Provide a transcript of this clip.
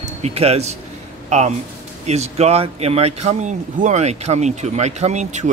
Because is God, am I coming, who am I coming to? Am I coming to